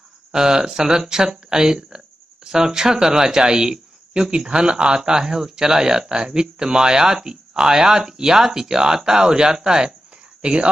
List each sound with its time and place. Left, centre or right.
0.3 s speech: centre